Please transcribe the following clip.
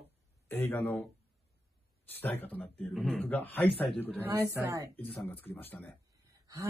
映画の主題歌となっている曲が「ハイサイ」ということで、ハイサイ。伊豆さんが作りましたね。は。